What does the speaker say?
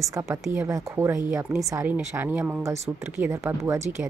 जिसका पति है वह खो रही है अपनी सारी निशानियां मंगलसूत्र की। इधर पर बुआ जी कहती।